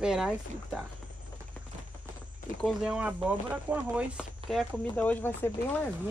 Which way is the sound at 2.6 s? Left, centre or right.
Centre.